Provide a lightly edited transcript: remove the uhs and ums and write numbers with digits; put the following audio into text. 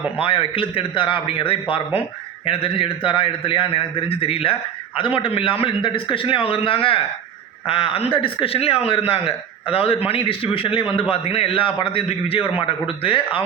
மாயாவை கிழித்து எடுத்தாரா அப்படிங்கிறதை பார்ப்போம். எனக்கு தெரிஞ்சு எடுத்தாரா எடுத்தலையான்னு எனக்கு தெரிஞ்சு தெரியல. அது மட்டும் இல்லாமல் இந்த டிஸ்கஷன்லேயும் அவங்க இருந்தாங்க, அந்த டிஸ்கஷன்லேயும் அவங்க இருந்தாங்க. அதாவது மணி டிஸ்ட்ரிபியூஷன்லேயும் வந்து பார்த்தீங்கன்னா எல்லா பணத்தையும் தூக்கி விஜய் வர்மாட்ட கொடுத்து.